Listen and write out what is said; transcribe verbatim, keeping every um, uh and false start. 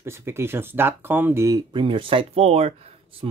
Specifications dot com, the premier site for